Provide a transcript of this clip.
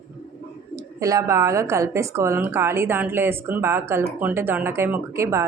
ఇలా బాగా కలిపేసుకోవాలని ఖాళీ దాంట్లో వేసుకుని బాగా కలుపుకుంటే దొండకాయ ముక్కకి బాగా.